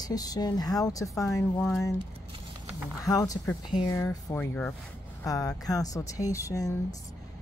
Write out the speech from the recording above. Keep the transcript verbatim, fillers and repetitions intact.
How to find one, how to prepare for your uh, consultations.